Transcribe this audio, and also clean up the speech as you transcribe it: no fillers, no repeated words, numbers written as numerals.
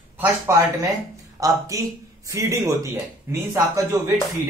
First part में आपकी feeding होती है, मींस आपका जो वेट फीड।